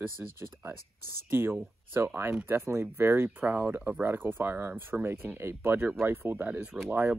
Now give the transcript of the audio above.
This is just a steal. So I'm definitely very proud of Radical Firearms for making a budget rifle that is reliable.